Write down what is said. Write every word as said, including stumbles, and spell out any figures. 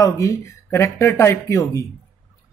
होगी, character type की होगी।